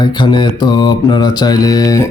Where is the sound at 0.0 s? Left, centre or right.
Centre.